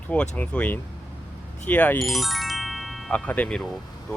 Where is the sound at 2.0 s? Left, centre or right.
Centre.